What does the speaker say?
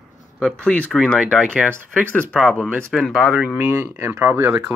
But please, Greenlight Diecast, fix this problem. It's been bothering me and probably other collectors.